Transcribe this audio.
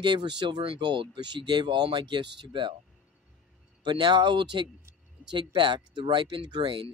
Gave her silver and gold, but she gave all my gifts to Baal. But now I will take back the ripened grain.